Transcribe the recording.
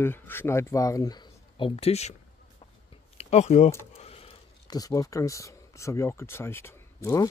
Schneidwaren auf dem Tisch. Ach ja, das Wolfgangs, das habe ich auch gezeigt. Ne?